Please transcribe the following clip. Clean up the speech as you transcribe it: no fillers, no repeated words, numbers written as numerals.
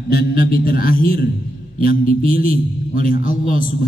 Dan nabi terakhir yang dipilih oleh Allah.